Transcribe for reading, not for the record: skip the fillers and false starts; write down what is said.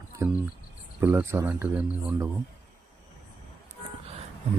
కింద పిల్లర్స్ అలాంటివి ఏమీ ఉండవు.